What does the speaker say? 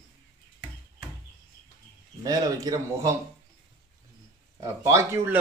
மேலே வைக்கிற முகம். பாக்கி உள்ள.